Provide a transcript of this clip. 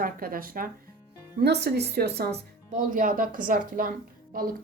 Arkadaşlar. Nasıl istiyorsanız bol yağda kızartılan balık.